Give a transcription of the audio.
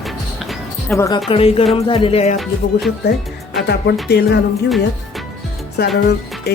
हे बघा, कढई गरम झालेली आहे आपली, बघू शकताय. आता आपण तेल घालून घेऊयात. साधारण.